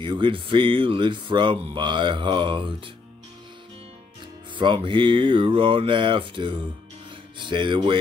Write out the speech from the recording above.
You could feel it from my heart. From here on after, stay the way.